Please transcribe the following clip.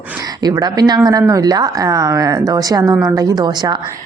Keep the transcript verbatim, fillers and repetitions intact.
ഇവിടെ പിന്നെ അങ്ങനെയൊന്നുമില്ല. ദോശയാണെന്നുണ്ടെങ്കിൽ ദോശ.